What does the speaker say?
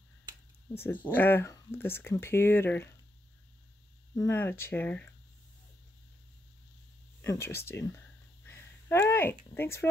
This is this computer, not a chair. Interesting. All right, thanks for